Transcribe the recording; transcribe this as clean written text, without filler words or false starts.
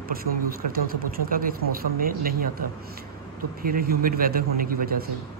Perfume use करते हैं उनसे पूछूँगा कि इस मौसम में नहीं आता, तो फिर ह्यूमिड वेदर होने की वजह से।